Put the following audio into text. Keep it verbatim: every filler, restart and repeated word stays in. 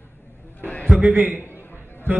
Thưa quý vị, thưa.